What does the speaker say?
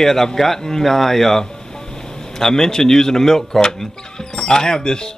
I've gotten my, I mentioned using a milk carton. I have this